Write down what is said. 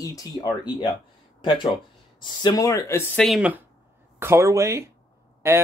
Petrel. Petrel. Similar, same colorway as